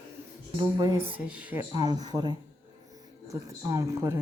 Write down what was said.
Подобаються ще амфори. Тут амфори.